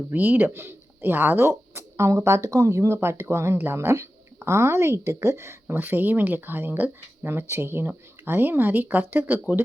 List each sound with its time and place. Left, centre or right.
0.1 s a woman's voice: right
5.8 s speech: right
7.2 s speech: right